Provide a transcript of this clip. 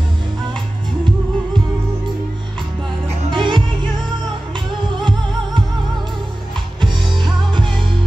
I'm through, but only you knew how.